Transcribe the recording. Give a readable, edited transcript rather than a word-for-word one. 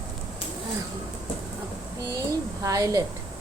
P violet.